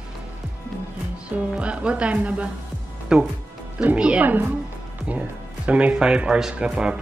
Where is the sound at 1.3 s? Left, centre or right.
Right.